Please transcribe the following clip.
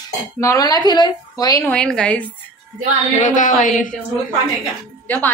Normal नाही feel होईल, होईन होईन गाईज. बघा, होईन.